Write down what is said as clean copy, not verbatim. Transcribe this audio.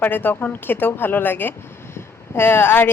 পারে তখন খেতেও ভালো লাগে। আর।